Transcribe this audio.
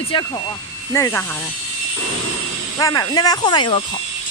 接口啊？那是干啥的？外面那边后面有个口。